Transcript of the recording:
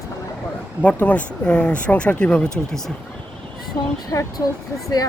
বর্তমান সংসার কিভাবে চলতেছে? সংসার চলতেছে।